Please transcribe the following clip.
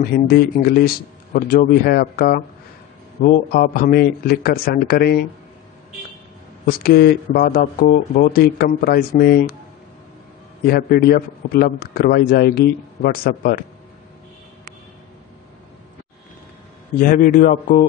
Hindi, English और जो भी है आपका, वो आप हमें लिखकर सेंड करें। उसके बाद आपको बहुत ही कम प्राइस में यह PDF उपलब्ध करवाई जाएगी व्हाट्सएप पर। यह वीडियो आपको